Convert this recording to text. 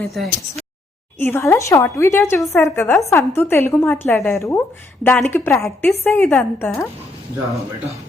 ఇవాళ short video చూసారు కదా, సంతు తెలుగు మాట్లాడారు, దానికి ప్రాక్టీస్ ఇదంతా. जा रहा हूँ बेटा।